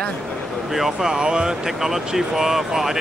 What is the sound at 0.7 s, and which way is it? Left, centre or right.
Speech, centre.